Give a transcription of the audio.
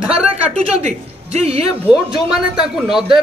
ଆଧାରରେ କାଟୁଛନ୍ତି ଯେ ଇଏ ଭୋଟ ଯେଉଁମାନେ ତାଙ୍କୁ ନ ଦେବେ।